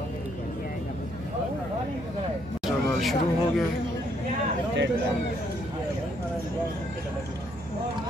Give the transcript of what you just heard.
दूसरा बाल शुरू हो गया है।